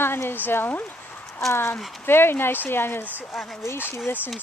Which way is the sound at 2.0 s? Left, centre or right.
Left.